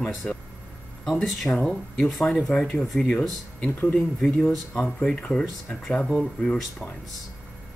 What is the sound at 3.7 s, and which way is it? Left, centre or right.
Speech, left.